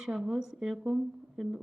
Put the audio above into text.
সহজ। এরকম।